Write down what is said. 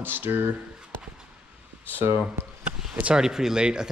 Monster. So it's already pretty late. I think.